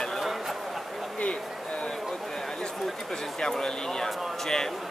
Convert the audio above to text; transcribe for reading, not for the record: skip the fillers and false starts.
E oltre agli smoothie presentiamo la linea Jam.